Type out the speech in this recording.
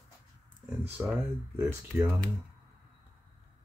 Inside, there's Keanu.